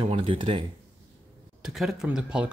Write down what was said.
I want to do today. To cut it from the